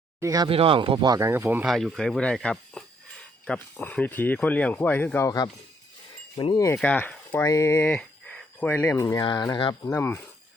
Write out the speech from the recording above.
สดีครับพี่น้องพบๆกันกับผมพาอยู่เขยผู้ใดครับ กับวิถีคนเลี้ยงควายคือเก่าครับ วันนี้กะปล่อย ควายเล่มหญ้านะครับน้ำ